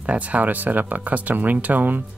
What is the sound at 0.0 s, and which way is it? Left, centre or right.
Speech, right.